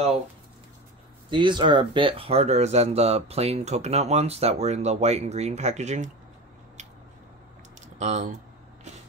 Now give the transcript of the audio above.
So these are a bit harder than the plain coconut ones that were in the white and green packaging.